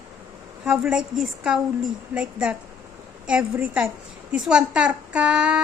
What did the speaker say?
Have like this kauli, like that. Every time. This one tarka.